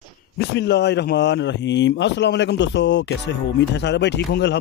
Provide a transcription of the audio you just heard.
बिस्मिल्लाहिर्रहमानिर्रहीम। अस्सलाम वालेकुम दोस्तों, कैसे हो? उम्मीद है सारे भाई ठीक होंगे।